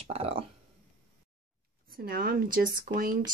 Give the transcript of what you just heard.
Bottle. So now I'm just going